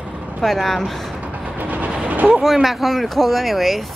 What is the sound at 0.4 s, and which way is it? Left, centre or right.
Speech, centre.